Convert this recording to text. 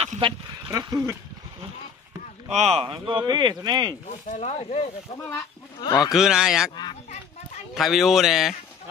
แบตระเบิด อ๋อ ก็พี่ตัวนี้ ก็คือนะยักษ์ ถ่ายวิดีโอเนี่ย